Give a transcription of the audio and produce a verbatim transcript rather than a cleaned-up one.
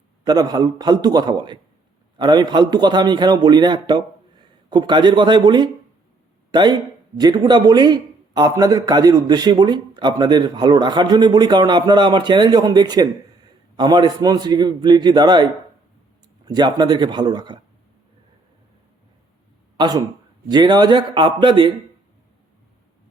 তারা ভালো ফালতু কথা বলে। আর আমি ফালতু কথা আমি এখানেও বলি না একটাও, খুব কাজের কথাই বলি। তাই যেটুকুটা বলি আপনাদের কাজের উদ্দেশ্যেই বলি, আপনাদের ভালো রাখার জন্যই বলি। কারণ আপনারা আমার চ্যানেল যখন দেখছেন, আমার রেসপন্সিবিলিটি দাঁড়ায় যে আপনাদেরকে ভালো রাখা। আসুন জেনে নেওয়া যাক আপনাদের।